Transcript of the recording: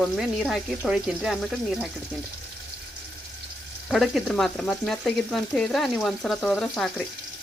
ಒಮ್ಮೆ ನೀರು ಹಾಕಿ ತೊಳಿತೀನಿ ರೀ, ಆಮೇಲೆ ನೀರು ಹಾಕಿಡ್ತೀನಿ ರೀ. ಖಡಕ್ಕಿದ್ರೆ ಮಾತ್ರ, ಮತ್ತು ಮೆತ್ತಗಿದ್ವು ಅಂತ ಹೇಳಿದ್ರೆ ನೀವು ಒಂದು ಸಲ ತೊಳೆದ್ರೆ ಸಾಕ್ರಿ.